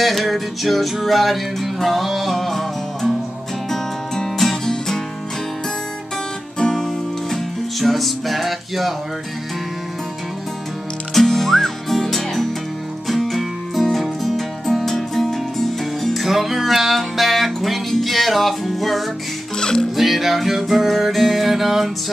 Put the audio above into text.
There to judge right and wrong. We're just backyarding. Yeah. Come around back when you get off of work. Lay down your burden, untie.